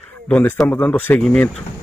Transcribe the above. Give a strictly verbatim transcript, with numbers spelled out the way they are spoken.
Donde estamos dando seguimiento.